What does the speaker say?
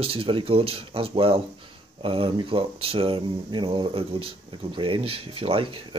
Is very good as well. You've got you know, a good range, if you like.